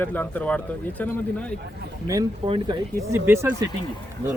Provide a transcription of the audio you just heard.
अंतर वाढतं. याच्यामध्ये ना एक मेन पॉईंट काय की याची जी बेसल सेटिंग आहे.